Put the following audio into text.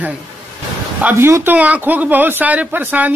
हैं। अब यूं तो आंखों के बहुत सारे परेशानी।